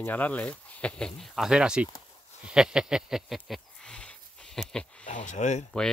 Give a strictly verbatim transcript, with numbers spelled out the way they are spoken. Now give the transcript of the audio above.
Señalarle, ¿eh? Hacer así. Vamos a ver. Pues.